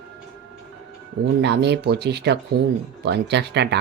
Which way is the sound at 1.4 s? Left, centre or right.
Right.